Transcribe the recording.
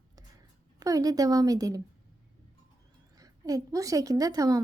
Böyle devam edelim. Evet, bu şekilde tamam.